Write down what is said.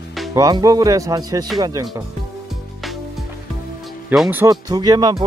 왕복을 해서 한 3시간 정도. 용소 두 개만.